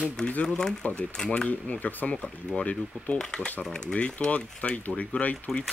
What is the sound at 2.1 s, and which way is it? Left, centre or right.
Speech, centre.